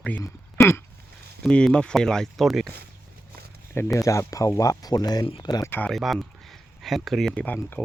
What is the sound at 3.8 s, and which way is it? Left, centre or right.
Speech, left.